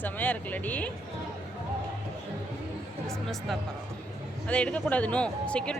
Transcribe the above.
செமையாக இருக்குல்லடி கிறிஸ்மஸ் தாத்தா. அதை எடுக்கக்கூடாது, நோ செக்யூரிட்டி.